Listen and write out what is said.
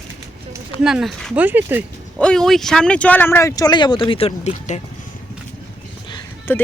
না না, বসবি তুই? ওই ওই সামনে চল, আমরা চলে যাবো তো ভিতর দিকটায়। তো।